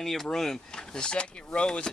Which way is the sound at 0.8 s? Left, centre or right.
Left.